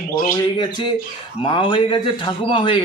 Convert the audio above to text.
বড় হয়ে গেছে, মা হয়ে গেছে, ঠাকুমা হয়ে।